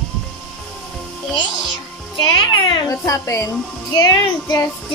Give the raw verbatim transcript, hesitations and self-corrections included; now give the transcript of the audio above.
Yeah. Germs. What happened? Germs. There's.